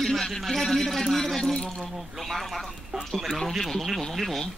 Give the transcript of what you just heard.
ขึ้นมาขึ้นมา ไปตรงนี้ไปตรงนี้ไปตรงนี้ ลง ลงมาลงมาต้อง ลงลงที่ผมลงที่ผมลงที่ผม